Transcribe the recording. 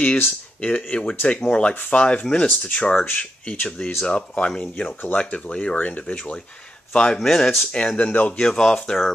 It would take more like 5 minutes to charge each of these up. I mean, you know, collectively or individually. 5 minutes, and then they'll give off their